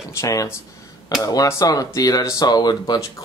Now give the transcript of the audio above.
Chance. When I saw it in the theater, I just saw it with a bunch of